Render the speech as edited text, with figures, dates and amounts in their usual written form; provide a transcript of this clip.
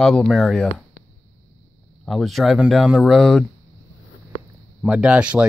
Problem area. I was driving down the road. My dashlight